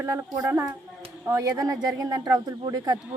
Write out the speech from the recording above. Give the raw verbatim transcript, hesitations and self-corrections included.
పిల్లలకు కూడా ఏదైనా జరిగిందంటే రౌతులపూడి, కత్తిపూడి.